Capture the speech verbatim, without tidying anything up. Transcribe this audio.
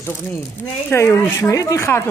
Of niet? Nee. Theo Smit, die gaat.